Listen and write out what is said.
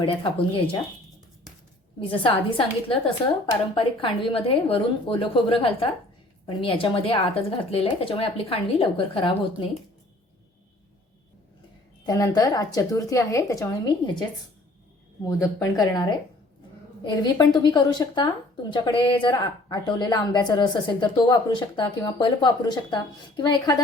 वड्या थापून घ्यायच्या. मी जसं आधी सांगितलं तसं पारंपरिक खांडवीमध्ये वरून ओलं खोबरं घालतात, पण मी याच्यामध्ये आतच घातलेलं आहे, त्याच्यामुळे आपली खांडवी लवकर खराब होत नाही. त्यानंतर आज चतुर्थी आहे, त्याच्यामुळे मी ह्याचेच मोदक पण करणार आहे. एरवी पण तुम्ही करू शकता. तुमच्याकडे जर आटवलेला आंब्याचा रस असेल तर तो वापरू शकता किंवा पल्प वापरू शकता किंवा एखादा.